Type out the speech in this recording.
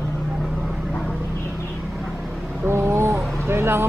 So, kailangan.